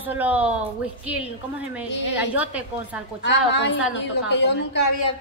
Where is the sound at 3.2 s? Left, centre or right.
Left.